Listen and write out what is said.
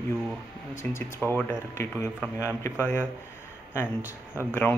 Since it's powered directly to you from your amplifier, and ground.